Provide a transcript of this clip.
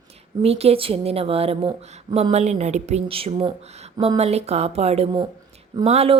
మీకే చెందిన వారము. మమ్మల్ని నడిపించుము, మమ్మల్ని కాపాడుము. మాలో.